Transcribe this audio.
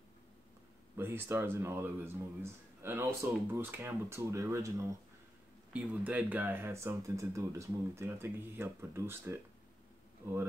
But he stars in all of his movies. And also Bruce Campbell too, the original Evil Dead guy, had something to do with this movie thing. I think he helped produce it. Or